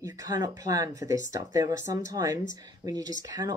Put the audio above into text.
You cannot plan for this stuff. There are some times when you just cannot.